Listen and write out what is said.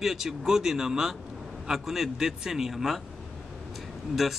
Će godinama, ako ne decenijama, da